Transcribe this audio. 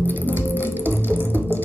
(no speech)